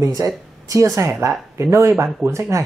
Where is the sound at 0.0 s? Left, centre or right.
Right.